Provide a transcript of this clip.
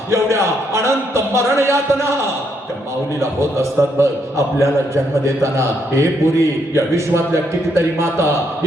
एवढ्या अनंत मरण यातना त्या माऊलीला होत असतात बघ आपल्याला जन्म देताना. हे पुरी, या विश्वातल्या कितीतरी माता.